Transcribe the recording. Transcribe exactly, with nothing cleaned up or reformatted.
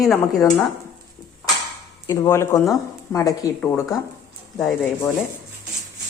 ഇനി നമുക്കിതൊന്ന് ഇതുപോലൊക്കെ മടക്കി ഇട്ട് കൊടുക്കാം. ഇതാ ഇതേപോലെ.